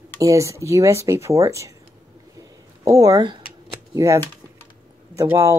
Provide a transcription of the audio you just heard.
Is USB port, or you have the wall.